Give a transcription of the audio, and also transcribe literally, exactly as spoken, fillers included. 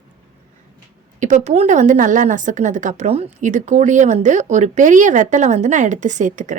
இப்போ பூண்டை வந்து நல்லா நசுக்குனதுக்கப்புறம் இது கூடயே வந்து ஒரு பெரிய வெத்தலை வந்து நான் எடுத்து சேர்த்துக்கிறேன்.